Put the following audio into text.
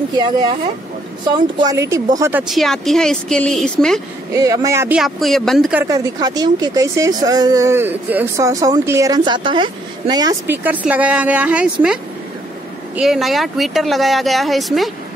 किया गया है। साउंड क्वालिटी बहुत अच्छी आती है इसके लिए। इसमें मैं अभी आपको ये बंद कर कर दिखाती हूँ कि कैसे साउंड क्लियरेंस आता है। नया स्पीकर्स लगाया गया है इसमें, ये नया ट्वीटर लगाया गया है इसमें।